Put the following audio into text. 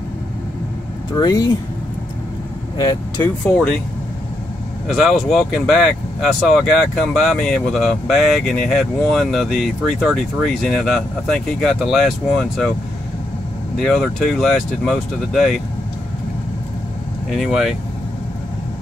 3 at 2:40. As I was walking back, I saw a guy come by me with a bag, and it had one of the 333s in it. I think he got the last one, so the other two lasted most of the day. Anyway,